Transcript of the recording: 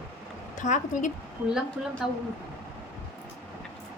থাক, তুমি কি খুললাম খুললাম তাও উল্টো।